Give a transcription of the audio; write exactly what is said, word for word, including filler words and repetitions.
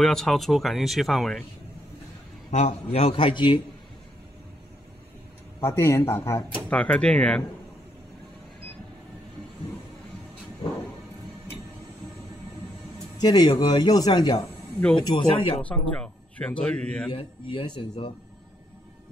不要超出感应器范围。好，然后开机，把电源打开。打开电源。这里有个右上角，右左上角，左上角选择语言，语言，语言选择。